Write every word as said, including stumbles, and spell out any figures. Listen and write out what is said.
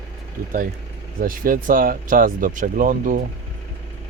Tutaj zaświeca czas do przeglądu.